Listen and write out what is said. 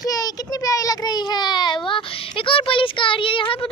ये कितनी प्यारी लग रही है, वाह। एक और पुलिस कार है यहाँ पर।